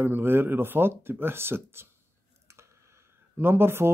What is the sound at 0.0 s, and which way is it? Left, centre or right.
Speech, right.